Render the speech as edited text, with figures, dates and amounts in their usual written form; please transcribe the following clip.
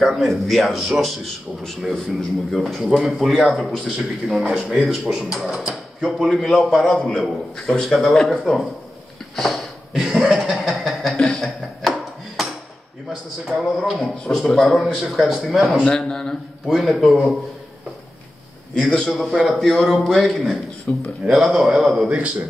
Κάνουμε διαζώσεις, όπως λέει ο φίλος μου Γιώργος. Εγώ είμαι πολύ άνθρωπος της επικοινωνίας. Με είδες πόσο μιλάω. Πιο πολύ μιλάω παρά δουλεύω. Το έχεις καταλάβει αυτό; Είμαστε σε καλό δρόμο. Προς το παρόν είσαι ευχαριστημένος; Ναι. Πού είναι το... Είδες εδώ πέρα τι ωραίο που έγινε; Σούπερ. Έλα εδώ, έλα εδώ, δείξε.